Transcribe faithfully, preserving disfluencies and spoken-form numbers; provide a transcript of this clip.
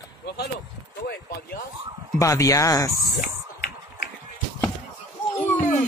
Gonzalo, go away, Badias. Badias.